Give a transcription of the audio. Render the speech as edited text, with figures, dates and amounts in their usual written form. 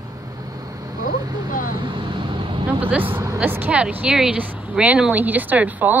Both of them. No, but this cat here, he just randomly, he just started falling.